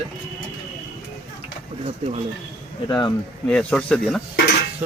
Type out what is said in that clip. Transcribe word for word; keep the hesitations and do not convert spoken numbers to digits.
ওটা সব থেকে ভালো। এটা উম, ইয়ে, সর্ষে দিয়ে না?